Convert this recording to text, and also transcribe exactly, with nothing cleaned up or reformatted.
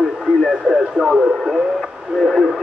Petit, la station le très, très petit.